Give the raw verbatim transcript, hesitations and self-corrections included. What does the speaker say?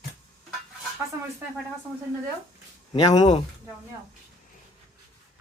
কাঁচামরিচ নাই, কয়টা কাঁচামরিচ এনে দেও। নিয়া হুমু। যাও, নেও।